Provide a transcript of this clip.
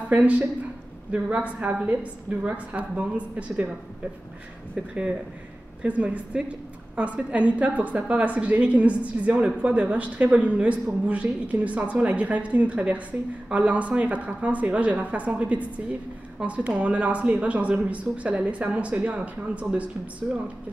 Friendship, do rocks have lips, do rocks have bones, etc. Bref, c'est très, très humoristique. Ensuite, Anita, pour sa part, a suggéré que nous utilisions le poids de roches très volumineuses pour bouger et que nous sentions la gravité nous traverser en lançant et rattrapant ces roches de façon répétitive. Ensuite, on a lancé les roches dans un ruisseau, puis ça l'a laissé amonceler en créant une sorte de sculpture, en quelque